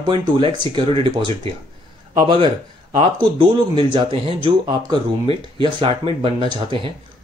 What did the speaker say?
1.2 lakh security deposit दिया। अब अगर आपको दो लोग मिल जाते हैं जो आपका रूममेट या फ्लैटमेट बनना चाहते हैं।